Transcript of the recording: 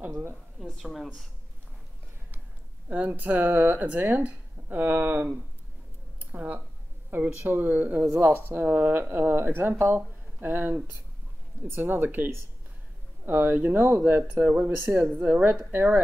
On the instruments. And at the end, I will show you the last example, and it's another case. You know that when we see the red area.